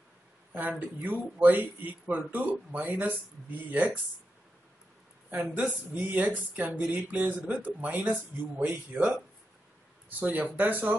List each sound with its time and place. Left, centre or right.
0.5 s speech: right
5.3 s speech: right
10.3 s speech: right